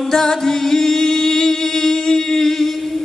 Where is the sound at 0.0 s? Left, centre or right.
Centre.